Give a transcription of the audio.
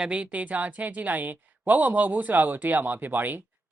ပြီးတေချာချဲကြည့်လိုက်ရင်ဝက်ဝံမဟုတ်ဘူးဆိုတာကိုတွေ့ရမှာဖြစ်ပါတယ်။